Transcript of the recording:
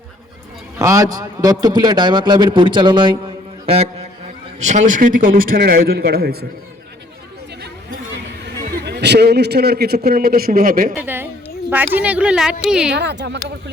আজ দত্তপুলিয়া ডায়মা ক্লাবের পরিচালনায় এক সাংস্কৃতিক অনুষ্ঠানের আয়োজন করা হয়েছে। সেই অনুষ্ঠান আর কিছুক্ষণের মধ্যে শুরু হবে। বাজি না, এগুলো লাঠি।